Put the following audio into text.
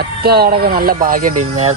മറ്റേ ആടൊക്കെ നല്ല ഭാഗ്യമുണ്ട്.